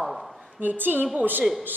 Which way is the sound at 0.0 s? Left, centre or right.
Centre.